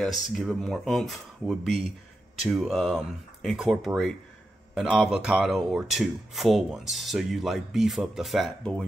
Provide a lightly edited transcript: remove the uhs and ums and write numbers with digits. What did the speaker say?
Give it more oomph would be to incorporate an avocado or two full ones. So you like beef up the fat. But when